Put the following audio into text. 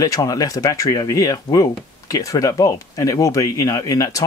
Electron that left the battery over here will get through that bulb, and it will be, you know, in that